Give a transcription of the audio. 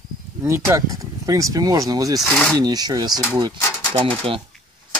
Никак, в принципе, можно вот здесь в середине еще, если будет кому-то.